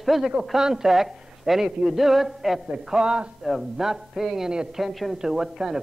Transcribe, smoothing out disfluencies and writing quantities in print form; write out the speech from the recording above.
Physical contact, and if you do it at the cost of not paying any attention to what kind of